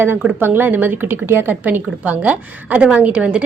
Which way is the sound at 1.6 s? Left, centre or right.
Right.